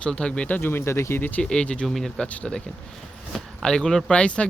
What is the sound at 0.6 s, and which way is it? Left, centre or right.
Speech, left.